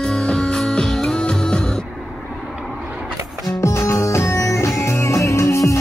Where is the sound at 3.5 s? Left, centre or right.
Left.